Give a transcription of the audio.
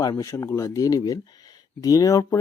পারমিশনগুলো দিয়ে নেবেন। দিয়ে নেওয়ার পরে।